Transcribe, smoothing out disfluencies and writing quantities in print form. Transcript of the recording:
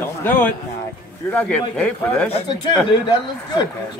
Do it. You're not getting paid for this. That's a 2, dude. That looks good.